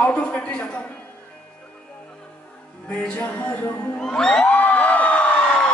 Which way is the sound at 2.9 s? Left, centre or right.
Centre.